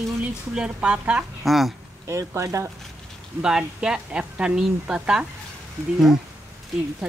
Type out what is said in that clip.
শিউলি ফুলের পাতা, হ্যাঁ, এর কয়টা বাড়তে একটা নিম পাতা দিয়ে 3।